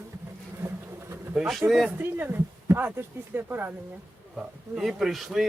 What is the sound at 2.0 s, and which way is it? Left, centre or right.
Speech, right.